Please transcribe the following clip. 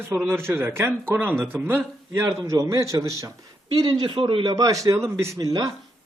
Soruları çözerken konu anlatımlı yardımcı olmaya çalışacağım. Birinci soruyla başlayalım. Bismillah.